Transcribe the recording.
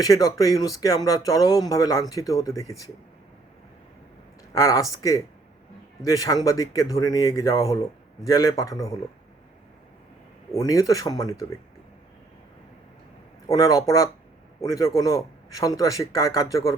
সে doctor ইউনূসকে আমরা চরমভাবে লাঞ্ছিত হতে দেখেছি। আর আজকে যে সাংবাদিককে ধরে নিয়ে যাওয়া হলো, জেলে পাঠানো হলো, উনিও তো সম্মানিত ব্যক্তি। ওনার অপরাধ, উনি তো কোনো সন্ত্রাসী কার্যকর।